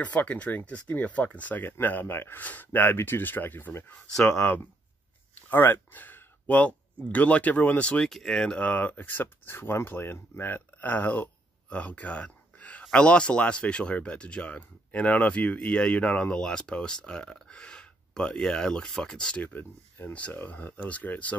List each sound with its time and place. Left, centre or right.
0.0 s speech: left
8.1 s speech: centre
8.5 s speech: left